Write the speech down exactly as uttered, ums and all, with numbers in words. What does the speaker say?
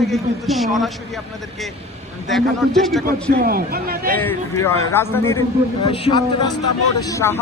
থেকে কিন্তু সরাসরি আপনাদেরকে দেখানোর চেষ্টা করছি। এই রাজধানীর সাত রাস্তা মোড় শাহ।